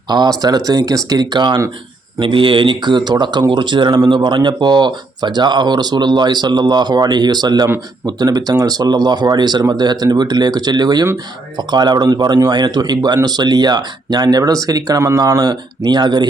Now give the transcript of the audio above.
ആ സ്ഥലത്ത് എനിക്ക് നിസ്കരിക്കാൻ നബിയെ എനിക്ക് തുടക്കം കുറിച്ചു തരണമെന്ന് പറഞ്ഞപ്പോൾ ഫജാഅഹു റസൂലുള്ളാഹി സ്വല്ലല്ലാഹു അലൈഹി വസല്ലം, മുത്തുനബി തങ്ങൾ സ്വല്ലല്ലാഹു അലൈഹി വസല്ലം അദ്ദേഹത്തിന്റെ വീട്ടിലേക്ക് ചെല്ലുകയും ഫഖാല, അവിടെ നിന്ന് പറഞ്ഞു, അൈന തുഹിബ്ബു അൻ നുസല്ലിയ, ഞാൻ എവിടെ നിസ്കരിക്കണമെന്നാണ് നീ.